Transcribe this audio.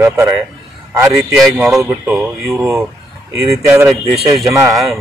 ಹೇಳ್ತಾರೆ. ಆ ರೀತಿಯಾಗಿ ಮಾಡೋದು ಬಿಟ್ಟು ಇವರು ಈ ರೀತಿ ಆದರೆ ದೇಶದ ಜನ.